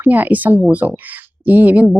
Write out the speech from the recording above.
І санвузол. І він був.